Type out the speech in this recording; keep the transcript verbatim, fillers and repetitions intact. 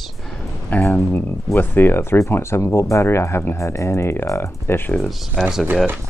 And with the uh, three point seven volt battery, I haven't had any uh, issues as of yet.